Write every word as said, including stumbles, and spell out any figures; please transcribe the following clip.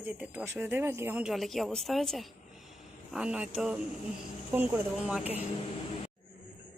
যেতে একটু অসুবিধা, দেখবে কীরকম জলে কী অবস্থা হয়েছে। আর নয়তো ফোন করে দেবো মাকে।